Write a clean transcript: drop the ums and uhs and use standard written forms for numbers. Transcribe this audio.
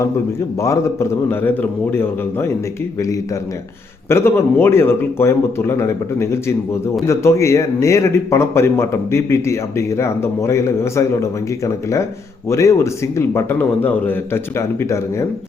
மாண்புமிகு பாரத பிரதமர் நரேந்திர மோடி அவர்கள் தான் இன்னைக்கு வெளியிட்டாருங்க. பிரதமர் மோடி அவர்கள் கோயம்புத்தூர்ல நடைபெற்ற நிகழ்ச்சியின் போது இந்த தொகையை நேரடி பணப்பரிமாற்றம் DBT அப்படிங்கிற அந்த முறையில் விவசாயிகளோட வங்கி கணக்கில் ஒரே ஒரு சிங்கிள் பட்டனை வந்து அவர் டச் அனுப்பிட்டாருங்க.